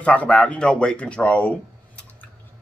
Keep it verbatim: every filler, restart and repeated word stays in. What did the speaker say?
Talk about, you know, weight control.